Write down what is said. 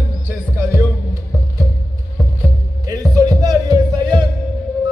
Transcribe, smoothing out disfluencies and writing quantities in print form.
Sánchez Caldeón, el solitario de Sayán.